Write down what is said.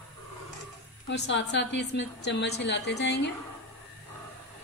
और साथ साथ ही इसमें चम्मच हिलाते जाएंगे।